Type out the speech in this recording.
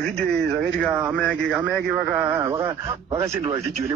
Vhidhiyo iyi zvakaitika, hama yake vakasendwa vhidhiyo.